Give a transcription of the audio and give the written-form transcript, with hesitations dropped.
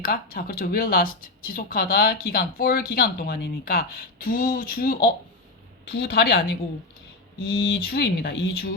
자, 그렇죠. will last 지속하다, 기간, for 기간 동안이니까 2주, 2달이 아니고 2주입니다. 2주.